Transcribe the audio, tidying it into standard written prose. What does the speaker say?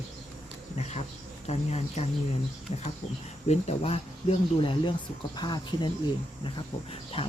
นะครับ การงานการเงินนะครับผมเว้นแต่ว่าเรื่องดูแลเรื่องสุขภาพแค่นั้นเองนะครับผมถาม